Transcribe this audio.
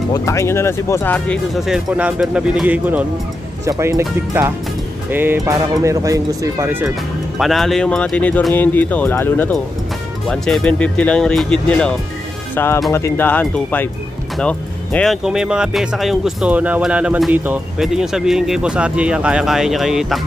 Kontakin nyo na lang si Boss RJ doon sa cellphone number na binigay ko noon. Siya pa yung nagdikta. Eh, para kung meron kayong gusto ipa-reserve. Panalo yung mga tinidor ngayon dito, lalo na to. 1,750 lang yung rigid nila, oh. Sa mga tindahan, 2,500, no? Ngayon, kung may mga pyesa kayong gusto na wala naman dito, pwede nyo sabihin kay Boss RJ yan, kayang-kaya niya kayo itakbo.